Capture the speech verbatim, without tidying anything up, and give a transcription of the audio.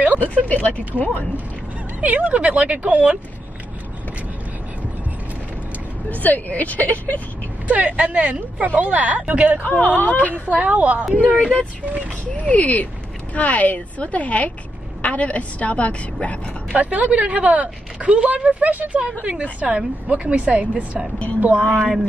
Looks a bit like a corn. You look a bit like a corn. I'm so irritated with you. So, and then from all that, you'll get a corn looking flower. No, that's really cute. Guys, what the heck? Out of a Starbucks wrapper. I feel like we don't have a cool lime refresher time thing this time. What can we say this time? Lime.